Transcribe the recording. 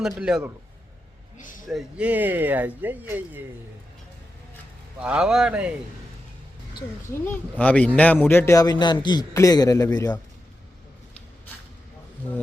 വന്നിട്ടില്ല അതുള്ളൂ. അയ്യേ അയ്യയ്യേ, പാവാണേ. ആ പിന്നെ മുടി കെട്ടിയാ പിന്നെ എനിക്ക് ഇക്കിളിയൊക്കെ വരിക.